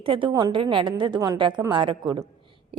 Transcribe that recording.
நினைத்தது ஒன்று நடந்தது ஒன்றாக மாறக்கூடும்.